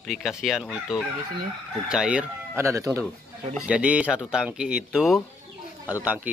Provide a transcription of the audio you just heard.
Aplikasian untuk pupuk cair. Ada, tunggu. Jadi satu tangki itu.